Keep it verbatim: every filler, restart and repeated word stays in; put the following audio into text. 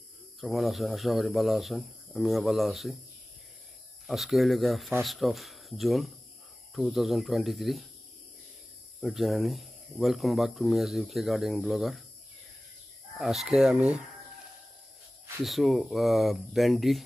কেমন আছেন? আশা করি ভালো আছেন, আমিও ভালো আছি। আজকে হইলে first of June two thousand twenty three, বুঝছেন? Welcome back to Mia's U K Garden Blogger. আজকে আমি কিছু ভেন্ডি।